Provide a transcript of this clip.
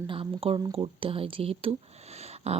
নামকরণ করতে হয়, যেহেতু।